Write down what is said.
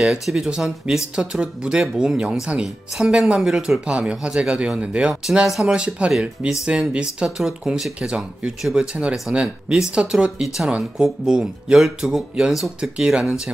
TV조선 미스터트롯 무대 모음 영상이 300만 뷰를 돌파하며 화제가 되었는데요. 지난 3월 18일 미스앤 미스터트롯 공식 계정 유튜브 채널에서는 미스터트롯 이찬원 곡 모음 12곡 연속 듣기라는